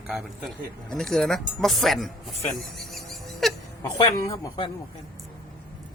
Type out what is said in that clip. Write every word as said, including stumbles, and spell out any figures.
กลายเป็นเครื่องเทศ อันนี้คืออะไรนะมะแฟน มาแฟน มาแควนครับมาแควนมาแควน